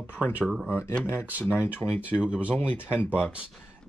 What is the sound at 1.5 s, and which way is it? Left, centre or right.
Speech, right.